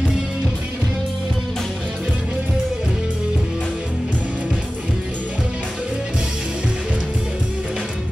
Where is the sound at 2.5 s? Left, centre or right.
Centre.